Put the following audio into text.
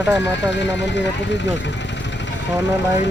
માતાજીના મંદિરે પૂગી ગયો છું. સોનલ.